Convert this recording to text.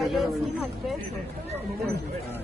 Encima el peso.